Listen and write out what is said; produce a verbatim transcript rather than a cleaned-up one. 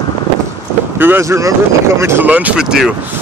You guys remember me coming to lunch with you?